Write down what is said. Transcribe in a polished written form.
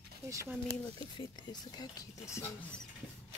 Wish my Mila could fit this. Look how cute this is.